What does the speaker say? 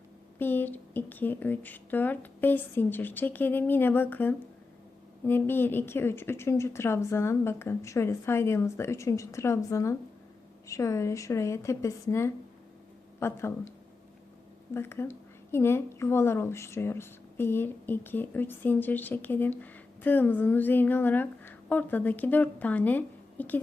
1 2 3 4 5 zincir çekelim. Yine bakın. Yine 1 2 3 3. trabzanın, bakın şöyle saydığımızda 3. trabzanın şöyle şuraya tepesine batalım. Bakın yine yuvalar oluşturuyoruz. 1 2 3 zincir çekelim. Tığımızın üzerine alarak ortadaki 4 tane 2.